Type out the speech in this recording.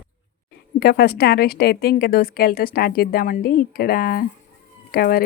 ఇంకా first harvest అయితే ఇంకా దోసకాయలతో స్టార్ట్ చేద్దామండి. ఇక్కడ కవర్.